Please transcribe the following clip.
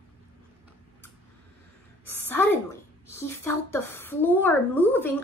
Suddenly, he felt the floor moving